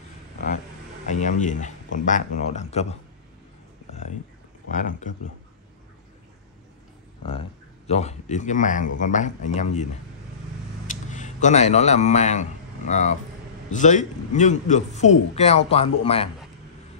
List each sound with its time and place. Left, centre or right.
1.0 s speech: left
4.6 s speech: left
7.2 s speech: centre
10.9 s a sound: left
11.4 s speech: left